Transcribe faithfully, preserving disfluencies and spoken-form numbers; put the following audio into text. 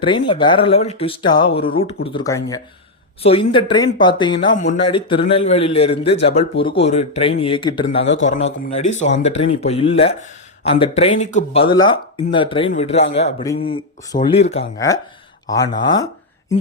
ட்ரெயினில் வேற லெவல் ட்விஸ்ட்டாக ஒரு ரூட் கொடுத்துருக்காங்க. ஸோ இந்த ட்ரெயின் பார்த்தீங்கன்னா முன்னாடி திருநெல்வேலியிலேருந்து ஜபல்பூருக்கு ஒரு ட்ரெயின் இயக்கிட்டு இருந்தாங்க கொரோனாவுக்கு முன்னாடி. ஸோ அந்த ட்ரெயின் இப்போ இல்லை. அந்த ட்ரெயினுக்கு பதிலாக இந்த ட்ரெயின் விடுறாங்க அப்படின்னு சொல்லியிருக்காங்க. ஆனால்.